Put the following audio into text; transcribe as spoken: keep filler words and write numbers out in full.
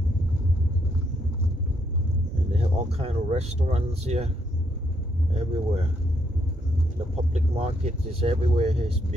And they have all kind of restaurants here everywhere. The public market is everywhere here. It's